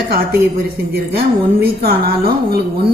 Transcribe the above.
கார்த்திகை பொரி செஞ்சுருக்கேன். 1 வீக் ஆனாலும் உங்களுக்கு 1